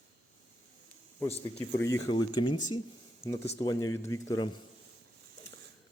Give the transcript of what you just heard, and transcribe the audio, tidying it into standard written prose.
Ось такі приїхали камінці на тестування від Віктора.